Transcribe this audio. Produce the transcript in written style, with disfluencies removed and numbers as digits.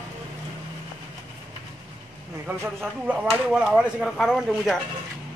Nih, kalau sadu-sadu ulak wale, wale, wale sing karo-karoan dia mujak.